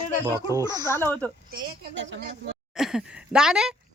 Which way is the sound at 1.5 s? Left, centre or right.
Right.